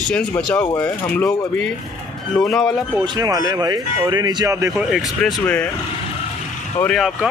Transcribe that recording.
Distance बचा हुआ है। हम लोग अभी लोनावाला पहुंचने वाले हैं भाई। और ये नीचे आप देखो एक्सप्रेस वे है और ये आपका।